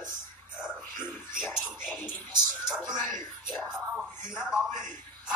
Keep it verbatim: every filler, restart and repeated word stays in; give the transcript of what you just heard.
Uh, we have too many. Too many. Yeah. You know how many?